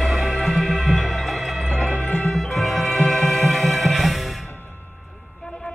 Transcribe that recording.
(no speech)